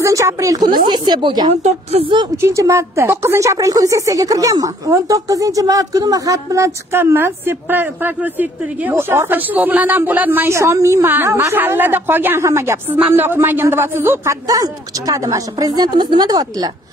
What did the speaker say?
9 aprel kuni sessiya bo'lgan. 19 3-martda. 9 aprel kuni sessiyaga kirganmi? 19 mart kuni man xat bilan chiqqanman prokuror sektoriga. Bu orqa число bilan ham bo'ladi, man ishonmayman. Mahallada qolgan hamma gap. Siz mana bundoq qilmagin deyapsiz-u, qayerdan chiqadi mana shu? Prezidentimiz nima deyaptilar?